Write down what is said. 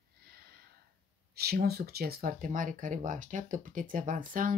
Și un succes foarte mare care vă așteaptă, puteți avansa.